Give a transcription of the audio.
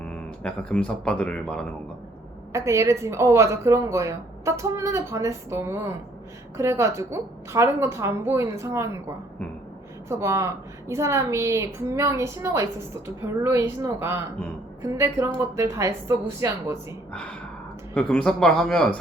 약간 금사빠들을 말하는 건가? 약간 예를 들면, 어, 맞아, 그런 거예요. 딱 첫눈에 반했어, 너무. 그래가지고 다른 건 다 안 보이는 상황인 거야. 그래서 막 이 사람이 분명히 신호가 있었어. 좀 별로인 신호가. 근데 그런 것들 다 애써 무시한 거지. 그 금사빠를 하면.